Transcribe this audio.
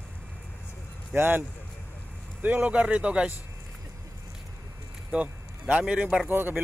Yan. Ito yung lugar dito, guys. Ito, dami ring barko kabila.